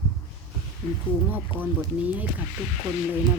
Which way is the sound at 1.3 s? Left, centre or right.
Right.